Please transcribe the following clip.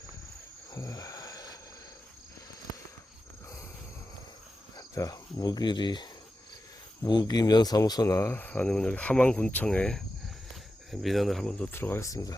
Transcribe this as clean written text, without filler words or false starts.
자, 무기면 사무소나 아니면 여기 함안군청에 민원을 한번 넣도록 하겠습니다.